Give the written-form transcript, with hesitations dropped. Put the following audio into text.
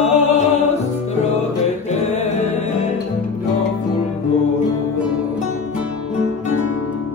Astro de eterno fulgor.